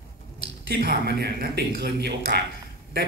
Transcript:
ที่ผ่านมาเนี่ยน้าติ่งเคยมีโอกาสได้